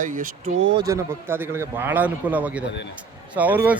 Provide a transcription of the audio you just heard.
ಎಷ್ಟೋ ಜನ ಭಕ್ತಾದಿಗಳಿಗೆ ಬಹಳ ಅನುಕೂಲವಾಗಿದೆ. ಸೊ ಅವ್ರಿಗೂ.